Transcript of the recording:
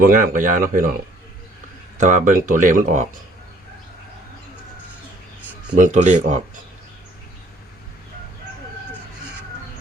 บ่งามก็อยาเนาะพี่น้อง แต่ว่าเบิ่งตัวเลขมันออก เบิ่งตัวเลขออก